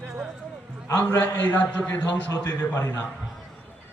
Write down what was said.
আমরা এই রাজ্যকে ধ্বংস হতে দিতে পারি না।